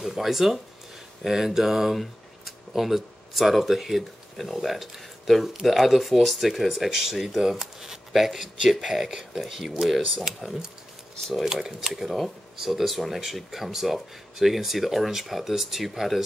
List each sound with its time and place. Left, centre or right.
0.0 s speech: centre
7.4 s a sound: centre
8.2 s speech: centre